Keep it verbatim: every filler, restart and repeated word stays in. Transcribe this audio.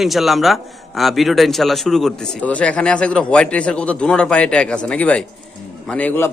ইনশাল্লাহ আমরা আহ, ভিডিওটা ইনশাল্লাহ শুরু করতেছি। তো দর্শক, এখানে আছে একটা হোয়াইট রেসের কবুতর, দুটোটার পায়ে ট্যাগ আছে নাকি ভাই? মানে এগুলা।